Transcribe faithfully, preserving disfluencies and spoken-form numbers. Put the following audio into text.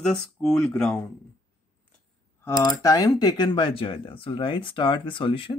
The school ground. Uh, time taken by Jaydev. So right, start with solution.